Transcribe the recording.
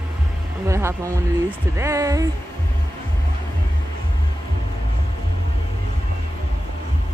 I'm gonna hop on one of these today.